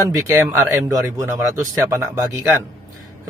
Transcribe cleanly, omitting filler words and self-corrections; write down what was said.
BKM RM 2,600 siapa nak bagi kan?